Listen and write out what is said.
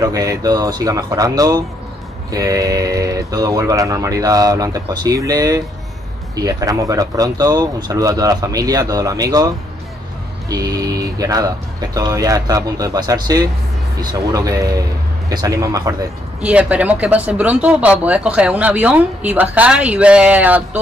Que todo siga mejorando, que todo vuelva a la normalidad lo antes posible y esperamos veros pronto. Un saludo a toda la familia, a todos los amigos y que nada, que esto ya está a punto de pasarse y seguro que salimos mejor de esto. Y esperemos que pase pronto para poder coger un avión y bajar y ver a